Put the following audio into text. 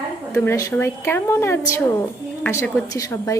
তোমরা সবাই কেমন আছো? আশা করছি সবাই।